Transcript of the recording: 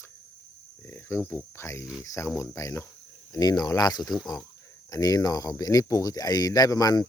เพิ่งปลูกไผ่ซางหม่นไปเนาะอันนี้หน่อล่าสุดเพิ่งออก อันนี้หน่อของปีอันนี้ปลูกไอ้ได้ประมาณ